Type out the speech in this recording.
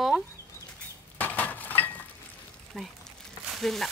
ងនេះយើងដាក់។